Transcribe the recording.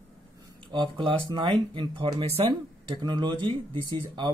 Of class 9 Information Technology. This is our